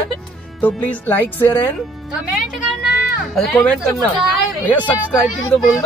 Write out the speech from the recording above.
तो please like share and comment करना। अरे कमेंट करना भैया, सब्सक्राइब की भी तो बोल।